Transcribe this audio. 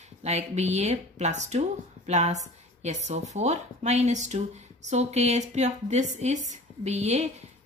Like Ba plus 2 plus SO4 minus 2. So Ksp of this is Ba.